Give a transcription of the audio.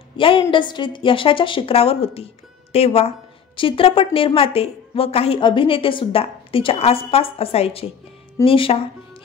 या इंडस्ट्रीत यशाच्या शिखरावर होती तेव्हा चित्रपट निर्माते व काही अभिनेतेसुद्धा तिच्या आसपास असायचे. निशा.